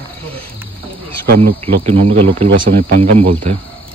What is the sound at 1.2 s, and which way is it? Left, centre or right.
Speech, right.